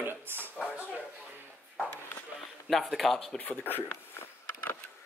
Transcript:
Not for the cops, but for the crew.